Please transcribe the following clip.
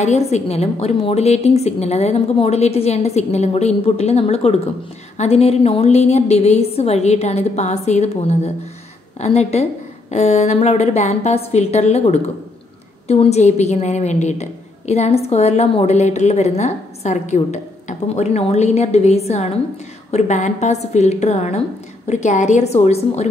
Carrier സിഗ്നലും ഒരു modulating signal, അതായത് നമുക്ക് മോഡുലേറ്റ് ചെയ്യേണ്ട സിഗ്നലും കൂടെ ഇൻപുട്ടിൽ നമ്മൾ കൊടുക്കും. അതിനൊരു non linear device വഴിയിട്ടാണ് ഇത് പാസ് ചെയ്ത് പോകുന്നത്. എന്നിട്ട് നമ്മളവിടെ ഒരു ബാൻഡ് പാസ് ഫിൽറ്ററിൽ കൊടുക്കും ട്യൂൺ ചെയ്യിപ്പിക്കുന്നതിന് വേണ്ടിയിട്ട്. ഇതാണ് സ്ക്വയർ ലോ മോഡുലേറ്ററിൽ വരുന്ന സർക്യൂട്ട്. അപ്പം ഒരു non linear device കാണും, ഒരു band pass filter കാണും, ഒരു കാരിയർ സോഴ്സും ഒരു